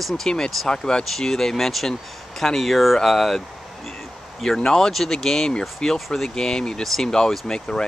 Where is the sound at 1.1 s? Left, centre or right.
Centre.